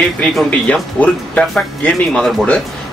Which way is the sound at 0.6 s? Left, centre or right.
Centre.